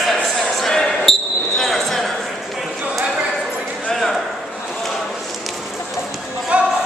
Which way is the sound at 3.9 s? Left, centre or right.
Centre.